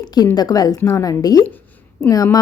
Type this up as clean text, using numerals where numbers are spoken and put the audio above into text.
కిందకు వెళ్తున్నానండి. మా